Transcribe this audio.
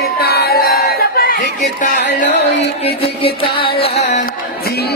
ತಾಳ ಜಿಗಿತಾಳೋ ಈಕಿ ಜಿಗಿತಾಳ.